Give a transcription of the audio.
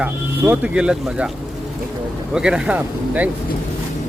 ಸೋತು ಗೆಲ್ಲೋದು ಮಜಾ. ಓಕೆನಾ? Thanks.